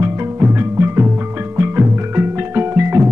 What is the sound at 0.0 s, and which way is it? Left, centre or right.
Music, right.